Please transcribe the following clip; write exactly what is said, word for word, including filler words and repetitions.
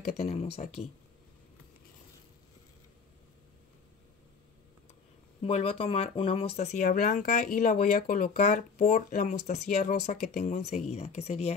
Que tenemos aquí. Vuelvo a tomar una mostacilla blanca y la voy a colocar por la mostacilla rosa que tengo enseguida, que sería